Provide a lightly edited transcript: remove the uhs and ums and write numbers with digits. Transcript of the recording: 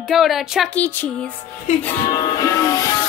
Go to Chuck E. Cheese.